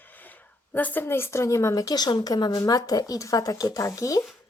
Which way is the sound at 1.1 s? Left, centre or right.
Left.